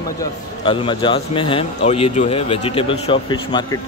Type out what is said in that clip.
अल मजाज में है। और ये जो है vegetable shop fish market.